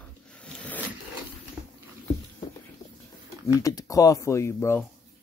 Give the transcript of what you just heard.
We get the car for you, bro.